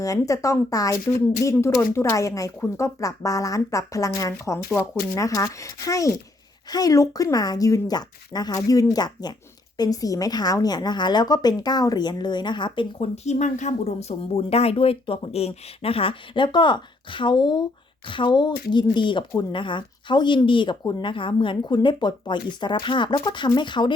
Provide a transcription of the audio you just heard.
อนจะต้องตายดิ้นทุรนทุรายยังไง คุณก็ปรับ balance ปรับพลังงานของตัวคุณนะคะ ให้ลุกขึ้นมายืนหยัดนะคะ ยืนหยัดเนี่ยเป็นสี่ไม้เท้าเนี่ยนะคะ แล้วก็เป็น9เหรียญเลยนะคะ เป็นคนที่มั่งคั่งอุดมสมบูรณ์ได้ด้วยตัวคุณเองนะคะ แล้วก็เขายินดีกับคุณนะคะ เขายินดีกับคุณนะคะ เหมือนคุณได้ปลดปล่อยอิสรภาพ แล้วก็ทำให้เขาได้